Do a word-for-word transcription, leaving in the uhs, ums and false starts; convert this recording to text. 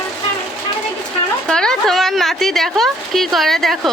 করো, তোমার নাতি দেখো কি করে দেখো।